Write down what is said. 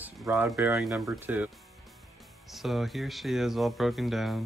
Rod bearing number 2. So here she is all broken down.